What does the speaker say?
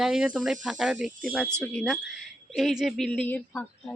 জানি না তোমরা এই ফাঁকাটা দেখতে পাচ্ছ কি না, এই যে বিল্ডিংয়ের ফাঁকটা।